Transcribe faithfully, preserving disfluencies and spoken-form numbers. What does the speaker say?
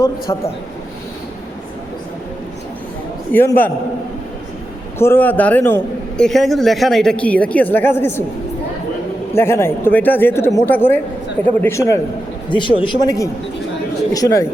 ছাতা। よんばんこれは誰の, এখানে কিন্তু লেখা নাই এটা কি, এটা কি আছে, লেখা আছে কিছু? লেখা নাই। তবে এটা যেহেতু এটা মোটা করে, এটা ডিকশনারি। 辞書, 辞書 মানে কি? ডিকশনারি।